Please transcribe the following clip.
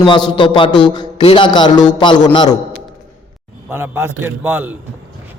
శ్రీనివాసుతో పాటు క్రీడాకారులు పాల్గొన్నారు. మన బాస్కెట్బాల్.